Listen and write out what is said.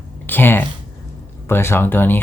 แค่เปิด 2 ตัวนี้